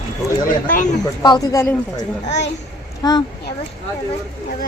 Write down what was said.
पावती झाली ना त्याची. हां.